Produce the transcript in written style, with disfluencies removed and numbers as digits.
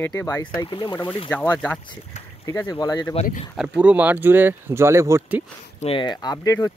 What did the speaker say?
হেঁটে bike cycle নিয়ে মোটামুটি যাওয়া যাচ্ছে, ঠিক আছে, বলা যেতে পারে। আর পুরো মাঠ জুড়ে জলে ভর্তি। আপডেট হচ্ছে।